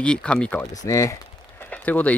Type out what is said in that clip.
右上川ですね。ということで、